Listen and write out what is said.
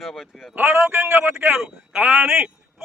ఆరోగ్యంగా బతికారు. కానీ